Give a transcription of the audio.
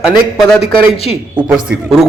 अनेक पदाधिकाऱ्यांची उपस्थिती.